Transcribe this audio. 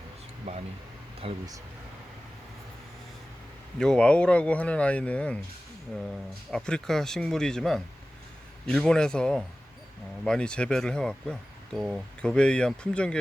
많이 달고 있습니다. 요 와오라고 하는 아이는 아프리카 식물이지만 일본에서 많이 재배를 해왔고요. 또 교배에 의한 품종.